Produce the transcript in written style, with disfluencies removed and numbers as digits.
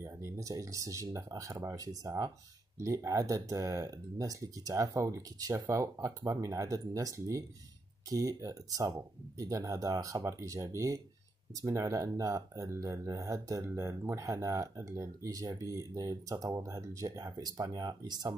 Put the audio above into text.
يعني النتائج اللي سجلنا في آخر 24 ساعة لعدد الناس اللي كيتعافوا واللي كيتشافاو أكبر من عدد الناس اللي كيتصابوا. إذا هذا خبر إيجابي، نتمنى على ان هذا المنحنى الإيجابي لتطور هذه الجائحة في اسبانيا يستمر.